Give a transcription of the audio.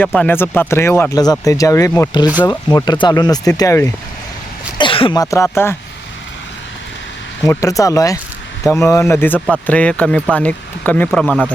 पाण्याचं पात्र हे वाढलं जातं ज्यावेळी मोटर चालू नसते त्यावेळी. मात्र आता मोटर चालू आहे, त्यामुळं नदीचं पात्र हे कमी, पाणी कमी प्रमाणात आहे.